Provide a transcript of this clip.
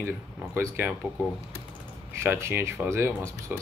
Uma coisa que é um pouco chatinha de fazer, umas pessoas.